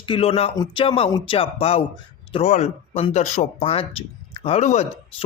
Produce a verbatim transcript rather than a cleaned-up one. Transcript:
કિલોના ઊંચામાં ઊંચા ભાવ ધ્રોલ પંદરસો પાંચ, હળવદ.